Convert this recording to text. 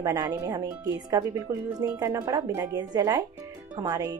बनाने में हमें गैस का भी बिल्कुल यूज़ नहीं करना पड़ा, बिना गैस जलाए हमारा ये।